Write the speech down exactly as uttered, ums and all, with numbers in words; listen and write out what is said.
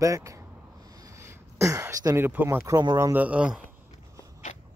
Back. Still need to put my chrome around the uh,